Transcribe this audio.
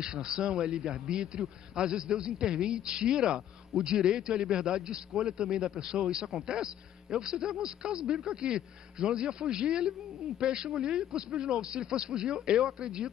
Predestinação, é livre-arbítrio. Às vezes Deus intervém e tira o direito e a liberdade de escolha também da pessoa. Isso acontece? Eu citei alguns casos bíblicos aqui. Jonas ia fugir, um peixe engoliu e cuspiu de novo. Se ele fosse fugir, eu acredito.